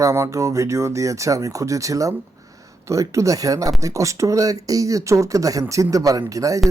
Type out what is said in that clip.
আমাকেও ভিডিও দিয়েছে, আমি খুঁজেছিলাম। তো একটু দেখেন আপনি কষ্ট করে এই যে চোরকে দেখেন চিনতে পারেন কিনা। এই যে।